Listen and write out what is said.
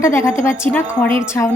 দেখাতে পাচ্ছি না, খড়ের ছাউনি।